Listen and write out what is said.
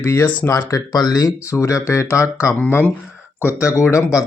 BS Narketpally, Suryapet, Khammam, Kothagudem,